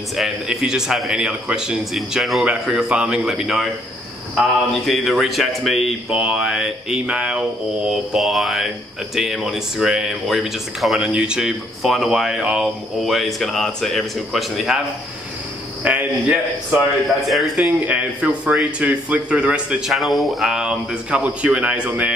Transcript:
And if you just have any other questions in general about cricket farming, let me know. You can either reach out to me by email or by a DM on Instagram or even just a comment on YouTube. Find a way, I'm always going to answer every single question that you have. And yeah, so that's everything, and feel free to flick through the rest of the channel. There's a couple of Q&As on there.